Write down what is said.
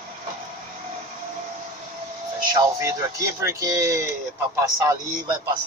Fechar o vidro aqui porque para passar ali vai passar.